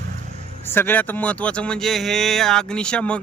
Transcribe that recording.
सगळ्यात महत्त्वाचं म्हणजे हे अग्निशामक.